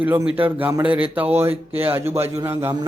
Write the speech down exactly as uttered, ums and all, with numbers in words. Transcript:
Kilometre ગામડે રહેતા હોય કે આજુબાજુના ગામના.